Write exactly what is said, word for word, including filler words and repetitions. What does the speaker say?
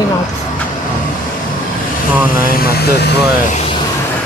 Ona ima te svoje.